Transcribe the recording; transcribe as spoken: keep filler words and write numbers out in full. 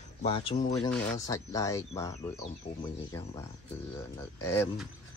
បាទជាមួយនឹងសាច់ដែកបាទដោយអំពូមីងអញ្ចឹងបាទគឺនៅអែម។